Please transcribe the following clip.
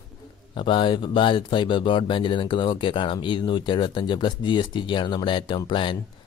അപ്പോൾ ആ ഭാരത് ഫൈബർ ബ്രോഡ്ബാൻഡിൽ നിങ്ങൾക്ക് നോക്കിയാൽ കാണാം, 275 പ്ലസ് GST ആണ് നമ്മുടെ ഏറ്റവും പ്ലാൻ.